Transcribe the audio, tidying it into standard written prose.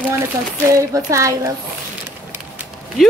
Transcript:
Wanted some sweet potatoes. You.